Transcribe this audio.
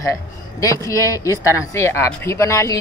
है। देखिए इस तरह से आप भी बना लीजिए।